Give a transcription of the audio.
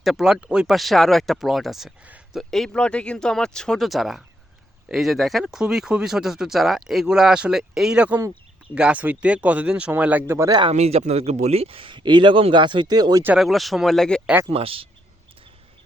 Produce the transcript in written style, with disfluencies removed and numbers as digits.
একটা প্লট, ওই পাশে আরও একটা প্লট আছে। তো এই প্লটে কিন্তু আমার ছোট চারা, এই যে দেখেন খুবই খুবই ছোট ছোট চারা। এগুলা আসলে এই রকম গাছ হইতে কতদিন সময় লাগতে পারে আমি আপনাদেরকে বলি, এই রকম গাছ হইতে ওই চারাগুলোর সময় লাগে 1 মাস।